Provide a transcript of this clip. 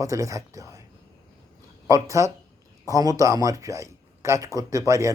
হাসপাতালে থাকতে হয়। অর্থাৎ ক্ষমতা আমার চাই, কাজ করতে পারি আর।